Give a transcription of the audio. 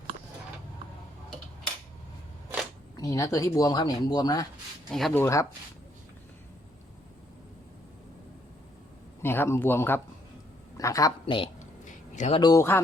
นี่นะตัวที่บวมครับเนี่ยมันบวมนะนี่ครับดูครับ นี่ครับมันบวมครับ นะครับนี่ เดี๋ยวก็ดูค่า